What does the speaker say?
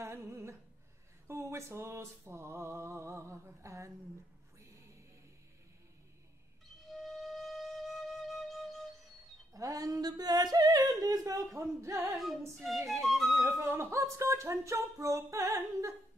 Whistles far and wee. And Betty and Isbel come dancing from hopscotch and jump rope and